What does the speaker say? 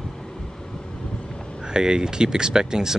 I keep expecting some